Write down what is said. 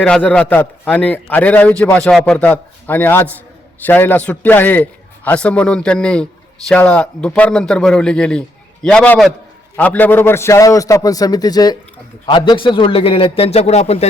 गैरहजर राहतात आणि अरेरावीची भाषा वापरतात आणि आज शाळेला सुट्टी आहे असं म्हणून त्यांनी शाळा दुपारनंतर भरवली गेली. याबाबत आपल्याबरोबर शाळा व्यवस्थापन समितीचे अध्यक्ष जोडले गेलेले आहेत, त्यांच्याकडून आपण.